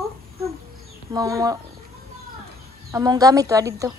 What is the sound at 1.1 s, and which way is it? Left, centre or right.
Speech, centre.